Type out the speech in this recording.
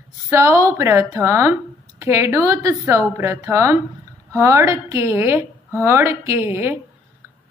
સૌ પ્રથમ, ખેડૂત સૌ પ્રથમ હળ કે.